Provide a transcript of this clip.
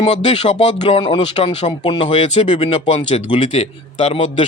মধ্যে শপথ গ্রহণ অনুষ্ঠান সম্পন্ন হয়েছে বিভিন্ন পঞ্চায়েতগুলিতে। তার মধ্যে।